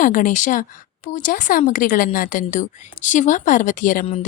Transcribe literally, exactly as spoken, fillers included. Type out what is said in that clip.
ಗಣೇಶ ಪೂಜಾ ಸಾಮಗ್ರಿಗಳನ್ನು ತಂದು ಶಿವ ಪಾರ್ವತಿಯರ ಮುಂದೆ.